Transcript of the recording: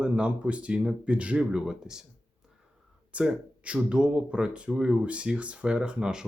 Нам постійно підживлюватися. Це чудово працює у всіх сферах нашого.